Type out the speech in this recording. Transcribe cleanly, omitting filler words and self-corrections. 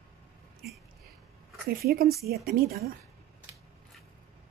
Okay. So if you can see at the middle,